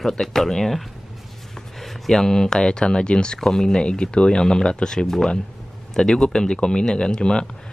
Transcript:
Protektornya yang kayak celana jeans Komine gitu yang 600 ribuan. Tadi gue pengen beli Komine kan, cuma